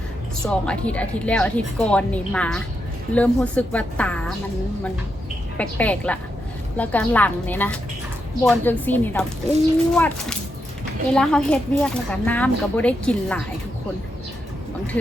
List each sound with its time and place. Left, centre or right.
0.4 s a woman's voice: centre
5.5 s a woman's voice: centre
9.5 s speech: right
9.9 s a woman's voice: centre